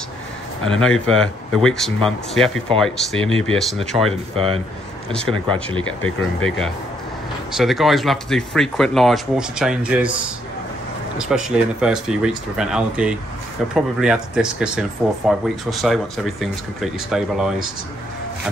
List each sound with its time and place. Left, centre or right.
0.7 s speech: centre
5.5 s speech: centre
6.0 s speech: centre
11.1 s speech: centre